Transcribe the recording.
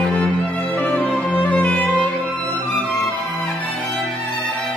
(no speech)